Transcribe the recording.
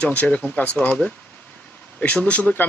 অংশে এরকম কাজ করা হবে। এই সুন্দর সুন্দর।